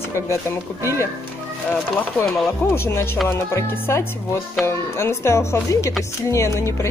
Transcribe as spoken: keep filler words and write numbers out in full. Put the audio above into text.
Когда-то мы купили плохое молоко, уже начало оно прокисать. Вот, оно стояло в холодильнике, то есть сильнее оно не прокисло.